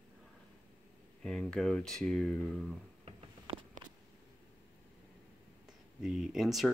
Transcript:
and go to the insert